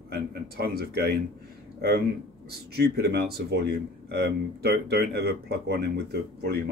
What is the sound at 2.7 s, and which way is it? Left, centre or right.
Speech, right.